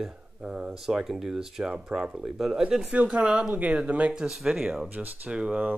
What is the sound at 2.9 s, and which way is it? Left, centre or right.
Speech, right.